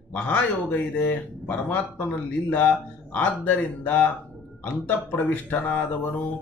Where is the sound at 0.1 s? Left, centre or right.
Left.